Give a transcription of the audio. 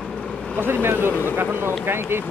कसरी म्यानेज गर्नुहुन्छ? काठमाडौँमा कहीँ केही?